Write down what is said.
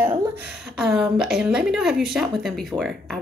And let me know, have you shopped with them before? I